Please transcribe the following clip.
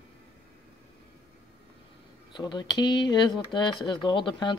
So the key is with this is to hold the pencil.